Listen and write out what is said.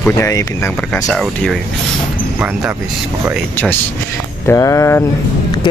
Punya Bintang Perkasa Audio ya. Mantap wis pokoknya jos. Dan oke.